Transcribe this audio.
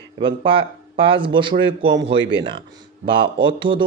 এবং 5 বছরের কম হইবে না বা।